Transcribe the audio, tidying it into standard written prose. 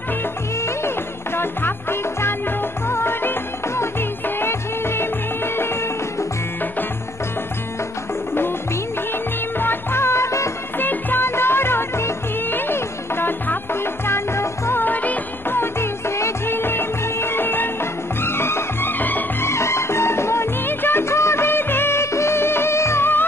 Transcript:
ତଥାପି ଚାନ୍ଦ ପରି ମୁଁ ଦିଶେ ଝିଲିମିଲି। ମୁଁ ପିନ୍ଧିନି ମଥାରେ ସେ ଚାନ୍ଦର ଟିକିଲି, ତଥାପି ଚାନ୍ଦ ପରି ମୁଁ ଦିଶେ ଝିଲିମିଲି। ମୋ ନିଜ ଛବି ଦେଖି।